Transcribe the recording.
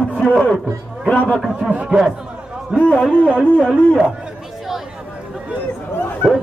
28, grava que o tio esquece. Lia, Lia, Lia, Lia.